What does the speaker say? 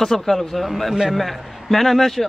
Qasabkaa lagu soo macnaha meesha.